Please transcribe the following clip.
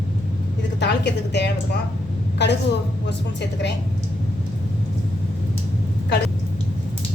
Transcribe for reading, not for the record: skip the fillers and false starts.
இதுக்கு தாளிக்கிறதுக்கு தேவையான பார்த்துக்கலாம். கடுகு ஒரு ஸ்பூன் சேர்த்துக்கிறேன். கடுகு.